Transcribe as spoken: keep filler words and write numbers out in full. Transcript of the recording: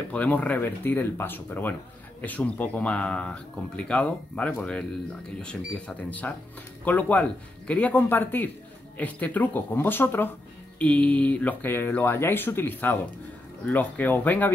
Podemos revertir el paso, pero bueno, es un poco más complicado, ¿vale? Porque el, aquello se empieza a tensar. Con lo cual, quería compartir este truco con vosotros y los que lo hayáis utilizado, los que os venga bien.